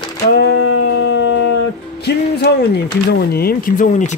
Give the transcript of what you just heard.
김성우님.